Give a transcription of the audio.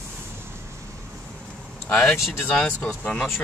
I actually designed this course, but I'm not sure.